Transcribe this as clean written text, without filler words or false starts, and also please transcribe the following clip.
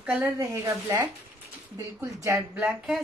Colour रहेगा black, बिल्कुल jet black है।